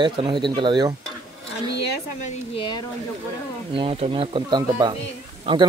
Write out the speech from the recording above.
Esta no sé quién te la dio. A mí esa me dijeron, yo por eso. No, esto no es con tanto para... Aunque